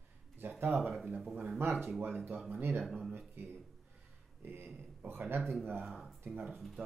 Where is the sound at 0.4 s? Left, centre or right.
Right.